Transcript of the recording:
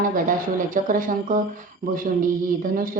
गदाशूल चक्रशंख भुशुंडी ही धनुष्य.